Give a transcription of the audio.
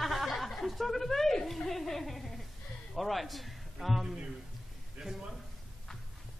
She's talking to me. All right. We need to do this one.